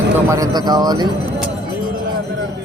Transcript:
ఇంకా మరింత కావాలి.